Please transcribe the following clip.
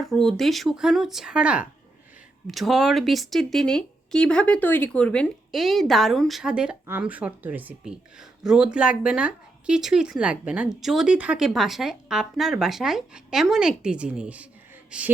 রোদে শুকানো ছাড়া ঝড় বৃষ্টির দিনে কিভাবে তৈরি করবেন এই দারুণ স্বাদের আমসত্ত্ব রেসিপি। রোদ লাগবে না, কিছুই লাগবে না, যদি থাকে বাসায়, আপনার বাসায় এমন একটি জিনিস।